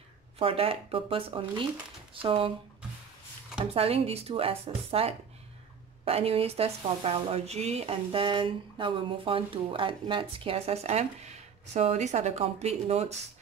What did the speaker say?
For that purpose only. So I'm selling these two as a set. But anyways, that's for biology. And then now we'll move on to Maths KSSM. So these are the complete notes.